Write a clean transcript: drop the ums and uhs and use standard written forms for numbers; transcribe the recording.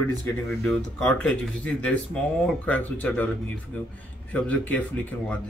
It is getting reduced. The cartilage, if you see, there is small cracks which are developing. If you observe carefully, you can watch.